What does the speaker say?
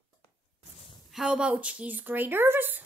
How about cheese graters?